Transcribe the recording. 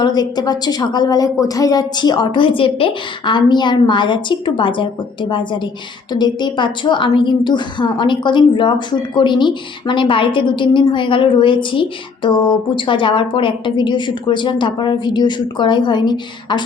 চলো দেখতে পাচ্ছ সকালবেলায় কোথায় যাচ্ছি, অটোয় চেপে আমি আর মা যাচ্ছি একটু বাজার করতে বাজারে। তো দেখতেই পাচ্ছ আমি কিন্তু অনেক কদিন ব্লগ শ্যুট করিনি, মানে বাড়িতে 2-3 দিন হয়ে গেল রয়েছি। তো পুচকা যাওয়ার পর একটা ভিডিও শ্যুট করেছিলাম, তারপর আর ভিডিও শ্যুট করাই হয়নি। আর।